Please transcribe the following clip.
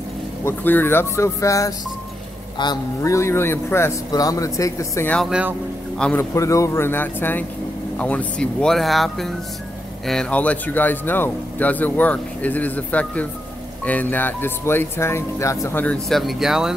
What cleared it up so fast? I'm really, really impressed, but I'm gonna take this thing out now. I'm gonna put it over in that tank. I wanna see what happens, and I'll let you guys know. Does it work? Is it as effective in that display tank? That's 170 gallons.